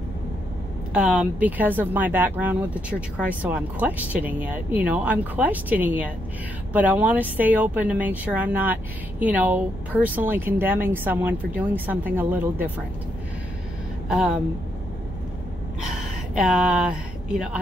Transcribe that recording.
Because of my background with the Church of Christ, so I'm questioning it, you know, I'm questioning it. But I want to stay open to make sure I'm not, you know, personally condemning someone for doing something a little different. You know,